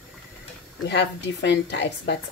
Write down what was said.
We have different types, but